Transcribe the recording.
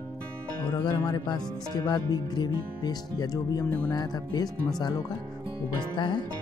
और अगर हमारे पास इसके बाद भी ग्रेवी पेस्ट या जो भी हमने बनाया था पेस्ट मसालों का वो बचता है।